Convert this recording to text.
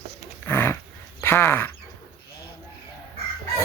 ถ้า